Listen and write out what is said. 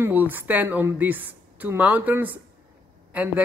Will stand on these two mountains and they